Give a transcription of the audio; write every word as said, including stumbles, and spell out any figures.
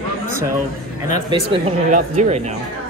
So, and that's basically what I'm about to do right now.